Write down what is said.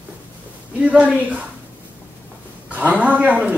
일간이 강하게 하는.